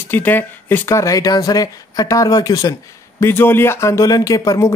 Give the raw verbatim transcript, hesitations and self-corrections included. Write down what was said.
स्थित है, इसका राइट आंसर है। अठारहवां क्वेश्चन, बिजोलिया आंदोलन के प्रमुख।